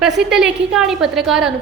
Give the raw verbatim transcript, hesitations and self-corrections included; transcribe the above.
प्रसिद्ध लेखिका आणि पत्रकार.